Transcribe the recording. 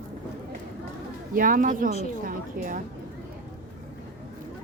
Yağmaz olmuş sanki ya.